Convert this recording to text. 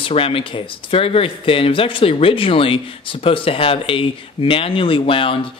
Ceramic case. It's very, very thin. It was actually originally supposed to have a manually wound